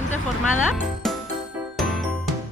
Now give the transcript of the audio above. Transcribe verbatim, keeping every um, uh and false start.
Formada.